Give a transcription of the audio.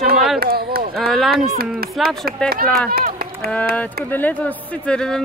Malo. Lani sem slabše tekla, tako da letos sicer.